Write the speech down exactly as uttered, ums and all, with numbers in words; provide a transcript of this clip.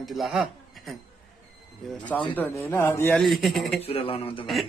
ला यो sound त हुने होइन, हरियाली। चुरा लाउनु मात्रै बाँकी।